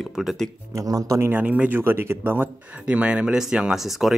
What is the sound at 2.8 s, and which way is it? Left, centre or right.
Speech, centre.